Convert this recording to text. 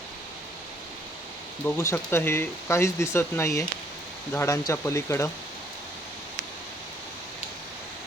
बघू शकता, हे काहीच दिसत नाहीये झाडांच्या पलीकडं.